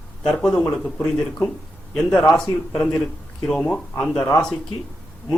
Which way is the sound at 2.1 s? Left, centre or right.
Centre.